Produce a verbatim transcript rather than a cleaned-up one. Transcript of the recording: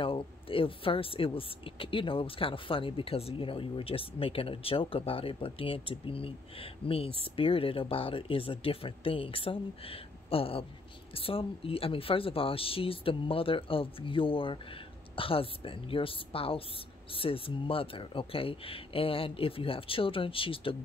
Know, at first it was, you know, it was kind of funny because, you know, you were just making a joke about it, but then to be mean, mean-spirited about it is a different thing. Some, uh, some, I mean, first of all, she's the mother of your husband, your spouse's mother, okay? And if you have children, she's the